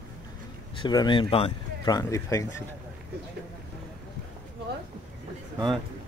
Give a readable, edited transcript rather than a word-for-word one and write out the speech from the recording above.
See what I mean by brightly painted? What? Right.